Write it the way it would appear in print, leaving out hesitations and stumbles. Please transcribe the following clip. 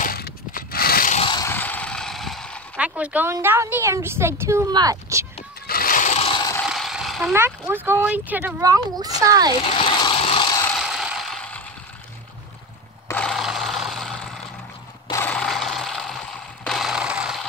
Mac was going down there and just said too much. And Mac was going to the wrong side.